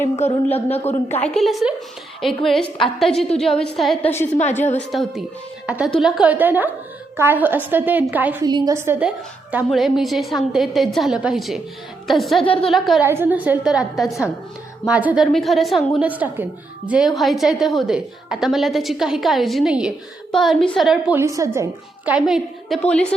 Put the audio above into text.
करून लग्न करून काय केलंस रे? एक वेळेस आत्ता जी तुझी अवस्था आहे तशीच माझी अवस्था होती. आता तुला कळतंय ना काय असतं ते, काय फिलिंग असतं ते? त्यामुळे मी जे सांगते तेच झालं पाहिजे. तसं जर तुला करायचं नसेल तर आत्ताच सांग. माझं तर मी खरं सांगूनच टाकेन. जे व्हायचं आहे ते होऊ दे, आता मला त्याची काही काळजी नाही आहे. पण मी सरळ पोलिसात जाईन. काय माहीत ते पोलीस.